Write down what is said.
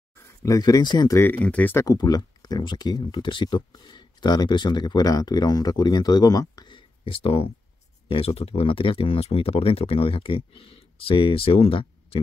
La diferencia entre esta cúpula que tenemos aquí, un tweetercito, da la impresión de que tuviera un recubrimiento de goma. Esto ya es otro tipo de material, tiene una espumita por dentro que no deja que se hunda.